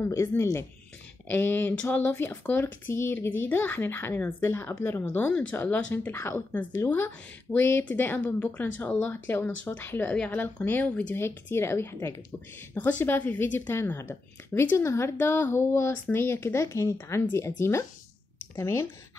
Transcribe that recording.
بإذن الله. ان شاء الله في أفكار كتير جديدة هنلحق ننزلها قبل رمضان ان شاء الله عشان تلحقوا تنزلوها، وابتداء من بكره ان شاء الله هتلاقوا نشاط حلو قوي على القناة وفيديوهات كتيرة قوي هتعجبكم. نخش بقى في الفيديو بتاع النهارده. فيديو النهارده هو صينية كده كانت عندي قديمة، تمام.